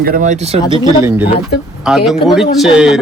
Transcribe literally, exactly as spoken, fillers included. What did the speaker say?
ഭയങ്കരമായിട്ട് ശ്രദ്ധിക്കില്ലെങ്കിലും അത് അതും കൂടി. കേൾക്കുന്നത്.